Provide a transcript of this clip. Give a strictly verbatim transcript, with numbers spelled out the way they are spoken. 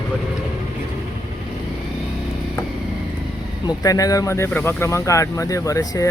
मुक्ताईनगरमध्ये प्रभाग क्रमांक आठमध्ये बरेचसे.